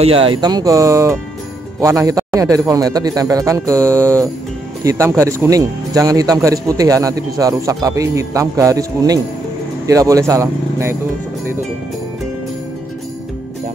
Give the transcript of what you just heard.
Ya, hitam ke warna hitam yang dari voltmeter ditempelkan ke hitam garis kuning. Jangan hitam garis putih ya, nanti bisa rusak, tapi hitam garis kuning tidak boleh salah. Nah, itu seperti itu tuh.